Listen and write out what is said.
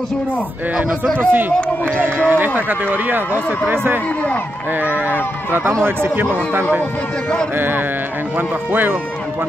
Nosotros sí, en estas categorías 12, 13, tratamos de exigirlo bastante en cuanto a juego, en cuanto